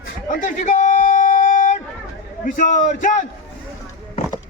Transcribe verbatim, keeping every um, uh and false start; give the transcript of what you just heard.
अंत्येष्टीगण विसर्जन.